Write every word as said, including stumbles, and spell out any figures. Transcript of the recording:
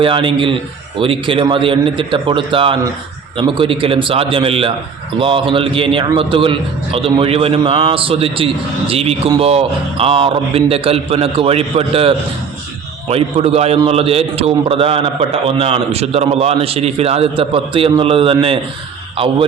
ാണെങ്കിൽ ഒരിക്കലും അത് എണ്ണിത്തിട്ടപ്പെടുത്താൻ നമുക്കൊരിക്കലും സാധ്യമല്ല. അള്ളാഹു നൽകിയ നിഅമത്തുകൾ അത് മുഴുവനും ആസ്വദിച്ച് ജീവിക്കുമ്പോൾ ആ റബ്ബിന്റെ കൽപ്പനക്ക് വഴിപ്പെട്ട് വഴിപ്പെടുക എന്നുള്ളത് ഏറ്റവും പ്രധാനപ്പെട്ട ഒന്നാണ്. വിശുദ്ധ റമദാൻ ഷരീഫിൽ ആദ്യത്തെ പത്ത് എന്നുള്ളത് തന്നെ. അവ.